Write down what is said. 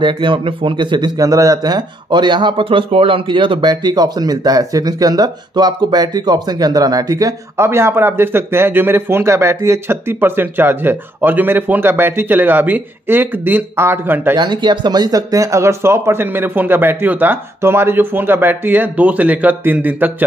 Directly हम अपने phone के सेटिंग्स के अंदर आ जाते हैं और यहाँ पर थोड़ा स्क्रॉल डाउन कीजिएगा तो बैटरी का ऑप्शन मिलता है सेटिंग्स के अंदर, तो आपको बैटरी का ऑप्शन के अंदर आना है, ठीक है। अब यहाँ पर आप देख सकते हैं जो मेरे फोन का बैटरी है 36% चार्ज है और जो मेरे फोन का बैटरी चलेगा अभी एक दिन 8 घंटा, यानी कि आप समझ ही सकते हैं अगर 100% मेरे फोन का बैटरी होता तो हमारे जो फोन का बैटरी है 2 से लेकर 3 दिन तक चल।